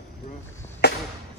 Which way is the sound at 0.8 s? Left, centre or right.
Left.